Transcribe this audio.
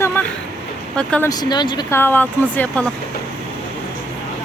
Ama bakalım şimdi önce bir kahvaltımızı yapalım.